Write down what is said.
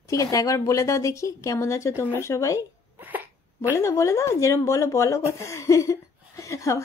ঠিক আছে, একবার বলে দাও দেখি কেমন আছো তোমরা সবাই। বলে দাও, বলে দাও, যেরকম বলো বলো কথা।